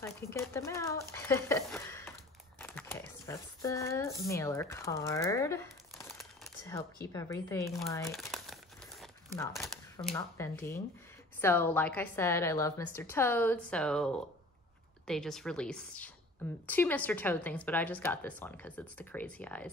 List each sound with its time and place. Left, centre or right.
0.0 s speech: centre
2.6 s crumpling: centre
9.0 s speech: centre